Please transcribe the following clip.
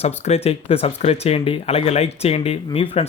Subscribe చేయకపోతే subscribe చేయండి, అలాగే లైక్ చేయండి, మీ ఫ్రెండ్స్.